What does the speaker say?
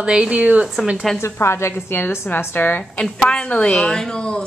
They do some intensive project at the end of the semester. And finally,